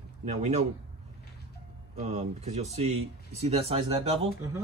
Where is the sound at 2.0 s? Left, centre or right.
Right.